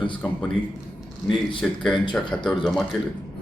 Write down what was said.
कंपनीने शेतकऱ्यांच्या खात्यावर जमा केले.